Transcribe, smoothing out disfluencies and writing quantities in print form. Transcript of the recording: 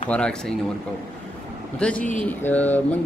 خوراک صحیح نه ورکوو. نو دا چې موږ.